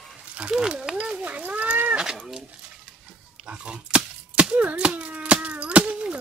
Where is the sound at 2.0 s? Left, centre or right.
Centre.